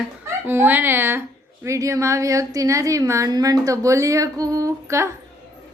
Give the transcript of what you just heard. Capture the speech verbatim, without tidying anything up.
હું એને વિડીયોમાં આવી શકતી નથી, માંડ માંડ તો બોલી શકું કા.